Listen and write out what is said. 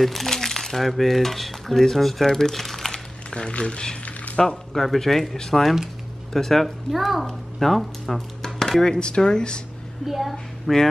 Yeah. Garbage. Are these ones garbage? Garbage. Oh, garbage, right? Your slime goes out? No. No? Oh. You writing stories? Yeah. Yeah.